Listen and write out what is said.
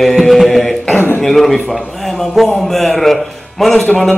E allora mi fa, ma Bomber, ma noi stiamo andando